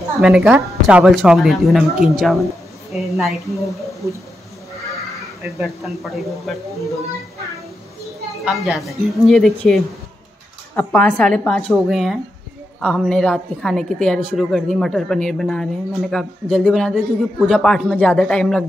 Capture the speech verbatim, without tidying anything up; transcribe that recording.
मैंने कहा चावल छौंक देती हूँ, नमकीन चावल। फिर नाइट में पूजा, फिर बर्तन पड़े हुए, बर्तन धो। काम ज़्यादा है। ये देखिए अब पाँच साढ़े पाँच हो गए हैं और हमने रात के खाने की तैयारी शुरू कर दी। मटर पनीर बना रहे हैं। मैंने कहा जल्दी बना दे क्योंकि पूजा पाठ में ज़्यादा टाइम लग।